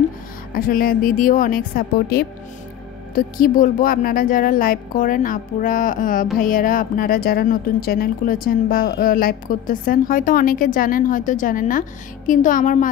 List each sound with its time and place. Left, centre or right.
0.6 s a woman's voice: left